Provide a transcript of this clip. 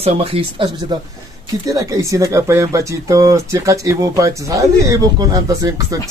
Samax jist'aspachata. Khitinaka isinak apayampachitus, chiqach Evopachas, jani Evo kun antasinqstu.